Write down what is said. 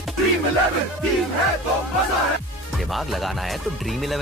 Dream 11 team है तो मजा है। दिमाग लगाना है तो ड्रीम 11।